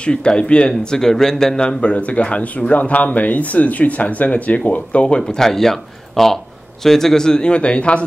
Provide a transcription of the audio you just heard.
去改变这个 random number 的这个函数，让它每一次去产生的结果都会不太一样啊。所以这个是因为等于它是。